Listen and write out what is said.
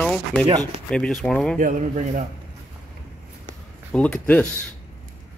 Maybe just one of them? Yeah, let me bring it out. But look at this.